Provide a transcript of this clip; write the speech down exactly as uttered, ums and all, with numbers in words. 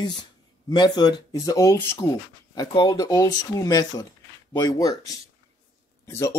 This method is the old school. I call it the old school method, but it works. It's the